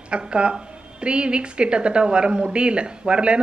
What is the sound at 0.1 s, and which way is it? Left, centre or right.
A woman's voice, right.